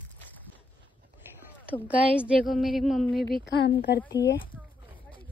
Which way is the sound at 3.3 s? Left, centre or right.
Left.